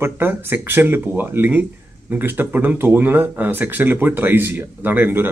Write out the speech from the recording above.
സെക്ഷനിൽ പോവുക, അല്ലെങ്കിൽ നിങ്ങൾക്ക് ഇഷ്ടപ്പെടും തോന്നുന്ന സെക്ഷനിൽ പോയി ട്രൈ ചെയ്യുക. അതാണ് എന്റെ ഒരു